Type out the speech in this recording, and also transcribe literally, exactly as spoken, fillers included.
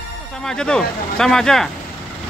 Sama aja tuh, sama aja.